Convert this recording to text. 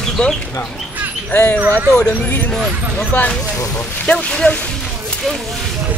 Bo? Naam. Wato oɗo mi yiɗi mo on. On faami? Oho. Dewtu, dewtu, dewtu.